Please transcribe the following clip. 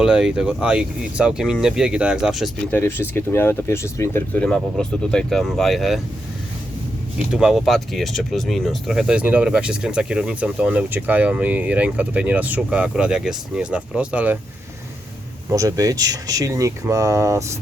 I tego, a i całkiem inne biegi, tak jak zawsze sprintery wszystkie tu miałem, to pierwszy sprinter, który ma po prostu tutaj tę wajchę i tu ma łopatki jeszcze plus minus. Trochę to jest niedobre, bo jak się skręca kierownicą, to one uciekają i ręka tutaj nieraz szuka, akurat jak jest, nie jest na wprost, ale może być. Silnik ma